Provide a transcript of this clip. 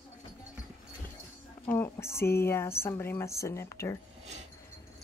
Oh, see, yeah, somebody must have nipped her.